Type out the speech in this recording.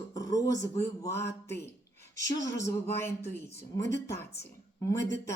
Розвивати. Що ж розвиває інтуїцію? Медитація. Медитація.